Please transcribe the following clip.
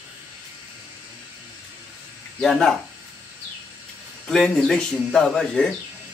Ya na, clean election ta ba ji.